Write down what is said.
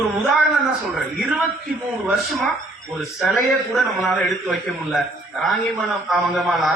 ஒரு உதாரணம் தான் சொல்றேன். 23 வருஷமா ஒரு சிலையை கூட நம்மளால எடுத்து வைக்க முடியல. ராணி மங்கம்மாள்.